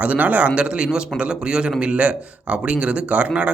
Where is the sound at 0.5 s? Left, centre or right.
Right.